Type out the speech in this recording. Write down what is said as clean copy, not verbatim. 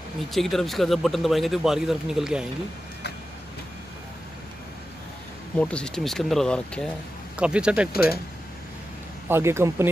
नीचे की तरफ इसका जब बटन दबाएंगे तो बाहर की तरफ निकल के आएंगी। मोटर सिस्टम इसके अंदर लगा रखा है। काफ़ी अच्छा ट्रैक्टर है। आगे कंपनी।